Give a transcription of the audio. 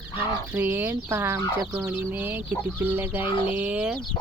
Hi friend, पहा आमच्या कोंबडीने किती पिल्लं काढले.